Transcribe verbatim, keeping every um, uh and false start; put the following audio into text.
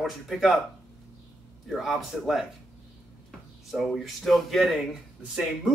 I want you to pick up your opposite leg. So you're still getting the same move.